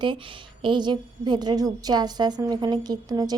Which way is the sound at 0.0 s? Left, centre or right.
Centre.